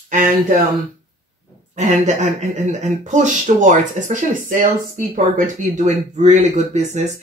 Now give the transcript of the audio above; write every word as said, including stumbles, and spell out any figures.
and um, and, and, and, and push towards, especially sales people are going to be doing really good business.